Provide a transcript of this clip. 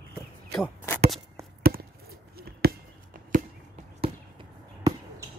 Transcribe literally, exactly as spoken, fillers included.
Come on.